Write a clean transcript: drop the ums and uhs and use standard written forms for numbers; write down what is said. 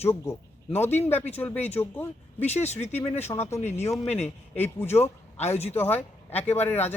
যজ্ঞ। 9 দিন ব্যাপী চলবে এই যজ্ঞ। বিশেষ রীতি মেনে, সনাতনী নিয়ম মেনে এই পুজো আয়োজিত হয়। একেবারে রাজা।